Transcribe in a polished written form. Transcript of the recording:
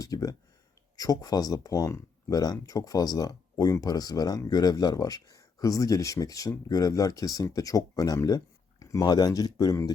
Gibi çok fazla puan veren, çok fazla oyun parası veren görevler var. Hızlı gelişmek için görevler kesinlikle çok önemli. Madencilik bölümündeki